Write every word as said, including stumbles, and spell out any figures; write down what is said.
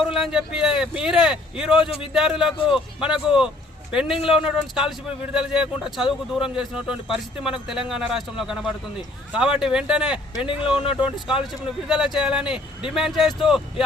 పౌరులు అని చెప్పి మీరే ఈరోజు విద్యార్థులకు మనకు పెండింగ్లో ఉన్నటువంటి స్కాలర్షిప్ విడుదల చేయకుండా చదువుకు దూరం చేసినటువంటి పరిస్థితి మనకు తెలంగాణ రాష్ట్రంలో కనబడుతుంది. కాబట్టి వెంటనే పెండింగ్లో ఉన్నటువంటి స్కాలర్షిప్ను విడుదల చేయాలని డిమాండ్ చేస్తూ.